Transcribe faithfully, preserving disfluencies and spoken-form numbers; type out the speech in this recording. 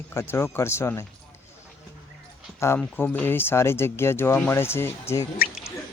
કચરો કરશો નહીં. આમ ખૂબ એવી સારી જગ્યા જોવા મળે છે જે.